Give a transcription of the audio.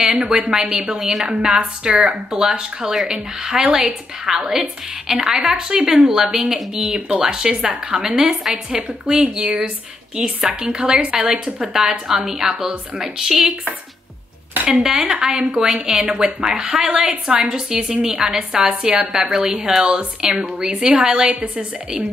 In with my Maybelline Master Blush Color and Highlights palette, and I've actually been loving the blushes that come in this. I typically use the second colors. I like to put that on the apples of my cheeks. And then I am going in with my highlight. So I'm just using the Anastasia Beverly Hills Amrezy highlight. This is a